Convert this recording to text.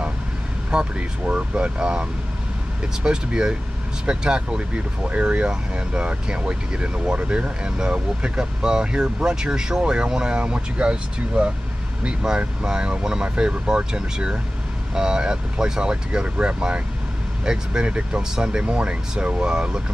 properties were, but it's supposed to be a spectacularly beautiful area, and can't wait to get in the water there. And we'll pick up here brunch here shortly. I want you guys to meet my one of my favorite bartenders here at the place I like to go to grab my Eggs Benedict on Sunday morning. So looking